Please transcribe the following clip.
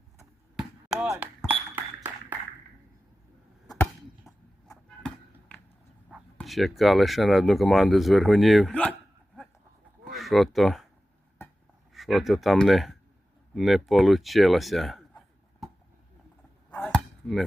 Чекали ще на одну команду з Вергунів. Що то там не получилося. Не.